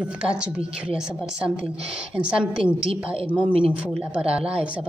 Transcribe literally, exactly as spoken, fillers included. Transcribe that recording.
We've got to be curious about something and something deeper and more meaningful about our lives, about